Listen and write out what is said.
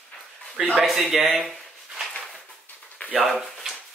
Pretty basic game. Y'all.